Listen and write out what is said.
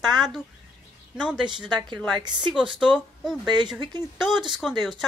Não deixe de dar aquele like se gostou. Um beijo, fiquem todos com Deus. Tchau.